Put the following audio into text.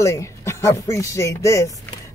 I appreciate this.